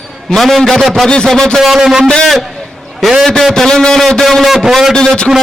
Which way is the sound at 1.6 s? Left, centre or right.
Centre.